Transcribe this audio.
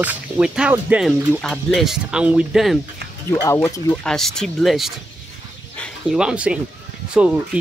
Without them, you are blessed, and with them, you are what? You are still blessed. You know what I'm saying? So.